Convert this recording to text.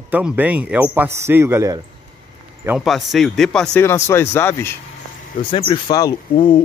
Também é o passeio, galera. É um passeio, dê passeio nas suas aves. Eu sempre falo, o